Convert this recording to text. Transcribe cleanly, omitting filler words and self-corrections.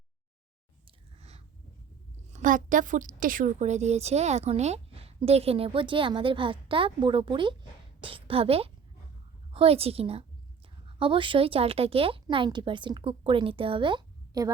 ভাতটা ফুটতে শুরু করে দিয়েছে। এখনে দেখে নেব যে আমাদের ভাতটা পুরোপুরি ঠিকভাবে হয়েছে কি না। অবশ্যই চালটাকে 90% কুক করে নিতে হবে। এবার।